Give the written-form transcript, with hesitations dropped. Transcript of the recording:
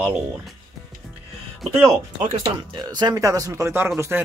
Paluun. Mutta joo, oikeastaan se, mitä tässä nyt oli tarkoitus tehdä,